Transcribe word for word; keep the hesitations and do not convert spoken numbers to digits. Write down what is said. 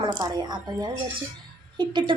നമ്മൾ പറയുക. അപ്പം ഞാൻ വിചാരിച്ചു ഇട്ടിട്ട്.